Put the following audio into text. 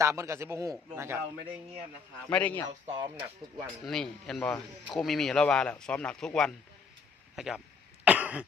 ตามเพิ่นก็สิบ่ฮู้นะครับ วงเราไม่ได้เงียบนะคะ ไม่ได้เงียบ เราซ้อมหนักทุกวัน นี่เห็นบ่ครูมีมีแล้วว่าแล้วซ้อมหนักทุกวันนะครับ